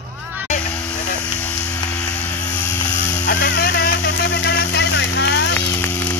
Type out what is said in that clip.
ตบมือหน่อยตบมือเป็นกำลังใจหน่อยครับ